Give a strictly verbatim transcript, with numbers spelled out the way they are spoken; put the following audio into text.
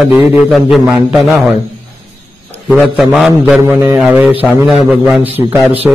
દેવી દેવતાને જે માનતા ના હોય એવા તમામ ધર્મોને હવે સ્વામિનારાયણ ભગવાન સ્વીકારશે.